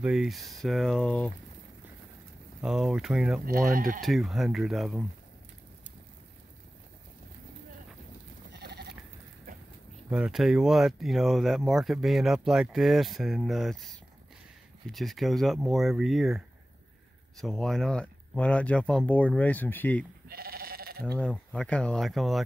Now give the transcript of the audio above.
Sell, oh, between 100 to 200 of them. But I tell you what, you know, that market being up like this, and it just goes up more every year. So why not? Why not jump on board and raise some sheep? I don't know. I kind of like them. I like